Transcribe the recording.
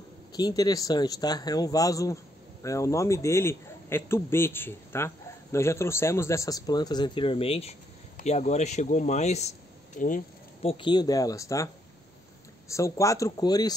Que interessante, tá? É um vaso, o nome dele é tubete, tá? Nós já trouxemos dessas plantas anteriormente e agora chegou mais um pouquinho delas, tá? São quatro cores.